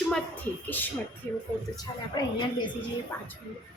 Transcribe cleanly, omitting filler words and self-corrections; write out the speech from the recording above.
કિસ્મતથી, કિસ્મતથી એવું કહું તો ચાલે. આપણે અહીંયા જ બેસી જઈએ પાછળ.